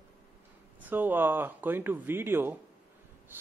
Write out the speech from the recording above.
So going to video.